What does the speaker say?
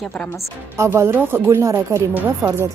Gapiramiz. Avvalroq Gulnora Karimova farzandlari.